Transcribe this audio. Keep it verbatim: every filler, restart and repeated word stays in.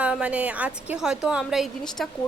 মানে আজকে হয়তো আমরা এই জিনিসটা।